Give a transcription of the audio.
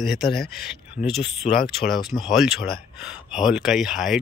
बेहतर है हमने जो सुराख छोड़ा है उसमें हॉल छोड़ा है, हॉल का ही हाइट।